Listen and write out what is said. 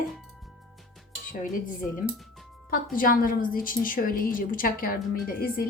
Şöyle dizelim. Patlıcanlarımızın içini şöyle iyice bıçak yardımıyla ezelim.